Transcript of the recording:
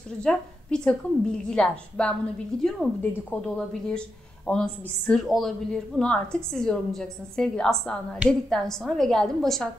Bir takım bilgiler. Ben bunu bilgi diyorum ama bu dedikodu olabilir. Ondan sonra bir sır olabilir. Bunu artık siz yorumlayacaksınız sevgili aslanlar dedikten sonra ve geldim Başak.